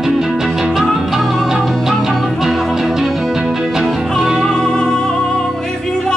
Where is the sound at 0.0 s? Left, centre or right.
Centre.